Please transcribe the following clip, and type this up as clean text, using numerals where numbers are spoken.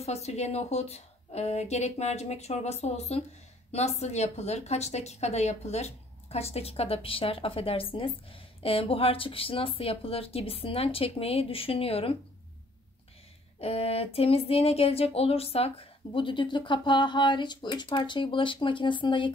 Fasulye, nohut, gerek mercimek çorbası olsun, nasıl yapılır, kaç dakikada yapılır, kaç dakikada pişer, affedersiniz. Buhar çıkışı nasıl yapılır gibisinden çekmeyi düşünüyorum. Temizliğine gelecek olursak bu düdüklü kapağı hariç bu üç parçayı bulaşık makinesinde